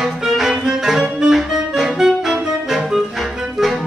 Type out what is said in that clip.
(no speech)